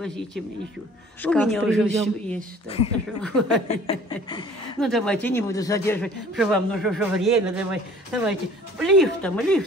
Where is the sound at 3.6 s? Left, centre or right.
Centre.